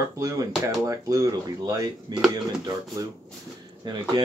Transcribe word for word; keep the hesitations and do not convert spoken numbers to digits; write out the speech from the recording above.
Dark blue and Cadillac blue. It'll be light, medium, and dark blue. And again,